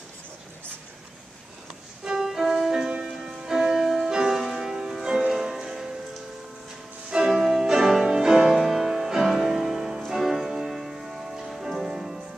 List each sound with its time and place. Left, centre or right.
2.0 s music: centre
7.2 s music: centre